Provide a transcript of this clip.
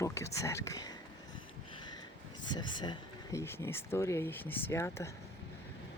Років церкві. І це все їхня історія, їхні свята.